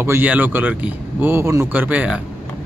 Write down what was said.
कोई yellow colour की, वो नुक्कड़ पे है।